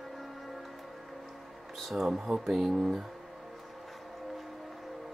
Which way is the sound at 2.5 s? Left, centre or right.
Right.